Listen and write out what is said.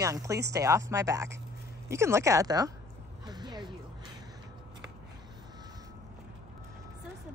Young, please stay off my back. You can look at it though. How dare you? So.